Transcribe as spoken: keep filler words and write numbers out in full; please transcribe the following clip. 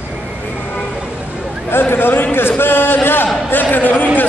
El que no brinque es feria, el que no brinque.